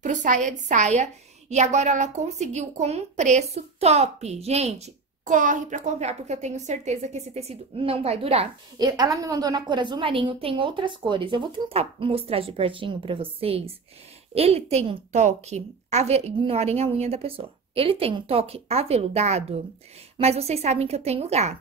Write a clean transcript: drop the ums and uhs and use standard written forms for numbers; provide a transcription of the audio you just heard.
Pro Saia de Saia. E agora ela conseguiu com um preço top. Gente, corre pra comprar, porque eu tenho certeza que esse tecido não vai durar. Ela me mandou na cor azul marinho, tem outras cores. Eu vou tentar mostrar de pertinho pra vocês. Ele tem um toque, ignorem a unha da pessoa. Ele tem um toque aveludado, mas vocês sabem que eu tenho gato.